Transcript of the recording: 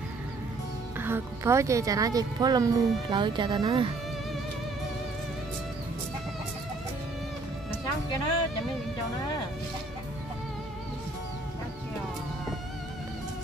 Kuv phaub ces tsam no ces kuv phaub los mus hlawv cov tom no. Sao kia nó, chả mình cho nó.